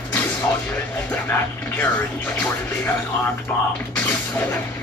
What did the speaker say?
All units, masked terrorists reportedly have an armed bomb.